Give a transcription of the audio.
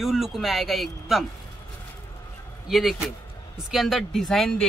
New look में आएगा एकदम। ये देखिए इसके अंदर डिजाइन।